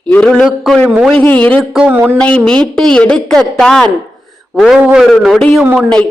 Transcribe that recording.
இருளுக்குள் மூழ்கி இருக்கும் உன்னை மீட்டு எடுக்கத்தான் ஒவ்வொரு நொடியும் உன்னை.